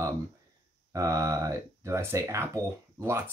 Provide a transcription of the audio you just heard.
Did I say apple? Lots